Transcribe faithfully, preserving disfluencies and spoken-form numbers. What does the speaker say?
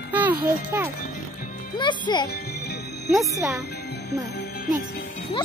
Ha, heykel. Mısır. Mısra mı? Neyse.